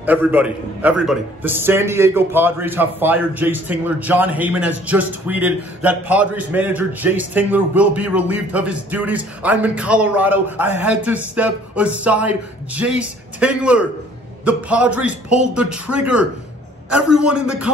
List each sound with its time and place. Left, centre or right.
0.0 s a man's voice: centre